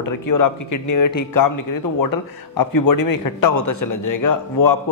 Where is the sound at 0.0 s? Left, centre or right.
Left.